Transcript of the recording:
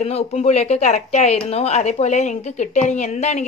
ഉപ്പും പുളിയൊക്കെ കറക്റ്റായിരുന്നു. അതേപോലെ നിങ്ങൾക്ക് കിട്ടുകയാണെങ്കിൽ എന്താണെങ്കിലും.